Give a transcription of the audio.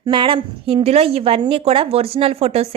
Madam, ఇందులో ఇవన్నీ కూడా ఒరిజినల్ ఫొటోసే.